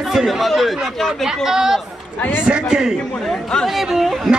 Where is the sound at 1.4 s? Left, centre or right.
Centre.